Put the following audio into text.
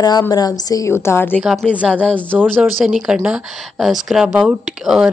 आराम आराम से ही उतार देगा। आपने ज़्यादा ज़ोर ज़ोर से नहीं करना स्क्रब आउट। और।